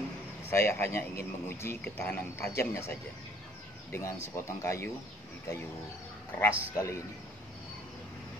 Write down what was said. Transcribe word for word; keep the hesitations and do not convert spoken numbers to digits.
Saya hanya ingin menguji ketahanan tajamnya saja dengan sepotong kayu, kayu keras kali ini.